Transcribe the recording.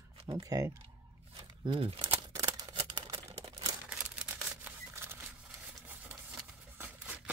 Okay.